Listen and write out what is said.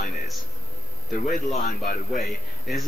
Is. The red line, by the way, is